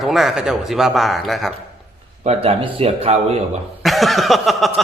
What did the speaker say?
ท่งนาเขาเจ้าก็สิว่าบ้านะครับ ป้าอาจารย์มีเสือกข่าวไว้เหรอวะ